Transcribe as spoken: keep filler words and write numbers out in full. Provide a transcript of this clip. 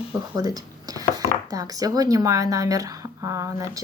Виходить. Так, сьогодні маю намір, а, значить,